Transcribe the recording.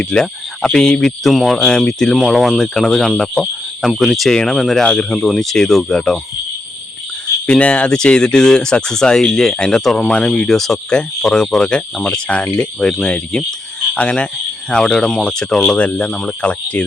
അപ്പോൾ ഈ വിത്തിൽ മുള വന്ന് നിൽക്കണത് കണ്ടപ്പോൾ നമുക്കൊന്ന് ചെയ്യണം എന്നൊരാഗ്രഹം തോന്നി ചെയ്ത് നോക്കുക കേട്ടോ. പിന്നെ അത് ചെയ്തിട്ട് ഇത് സക്സസ് ആയില്ലേ, അതിന്റെ തുടർമാനം വീഡിയോസൊക്കെ പുറകെ പുറകെ നമ്മുടെ ചാനലിൽ വരുന്നതായിരിക്കും. അങ്ങനെ അവിടെ ഇവിടെ മുളച്ചിട്ടുള്ളതെല്ലാം നമ്മൾ കളക്ട് ചെയ്ത്.